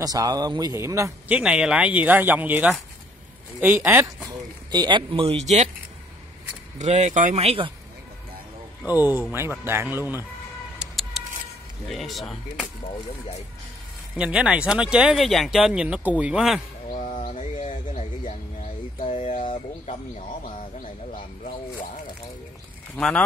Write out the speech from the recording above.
Nó sợ nguy hiểm đó. Chiếc này là cái gì đó, dòng gì ta? IS 10Z. Rê coi máy coi. Ồ, máy bạc đạn luôn nè. Dễ sợ. Nhìn cái này sao nó chế cái dàn trên nhìn nó cùi quá ha. Cái này cái dàn IT 400 nhỏ mà cái này nó làm rau quả là thôi. Mà nó.